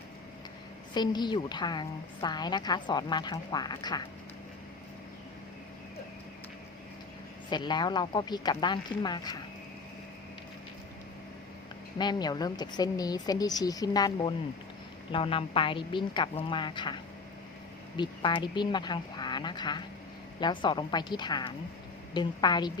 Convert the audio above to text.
เส้นที่อยู่ทางซ้ายนะคะ สอดมาทางขวาค่ะ เสร็จแล้วเราก็พลิกกลับด้านขึ้นมาค่ะ แม่เหมียวเริ่มจากเส้นนี้เส้นที่ชี้ขึ้นด้านบน เรานำปลายริบบิ้นกลับลงมาค่ะ บิดปลายริบบิ้นมาทางขวานะคะ แล้วสอดลงไปที่ฐาน ดึงปลายริบ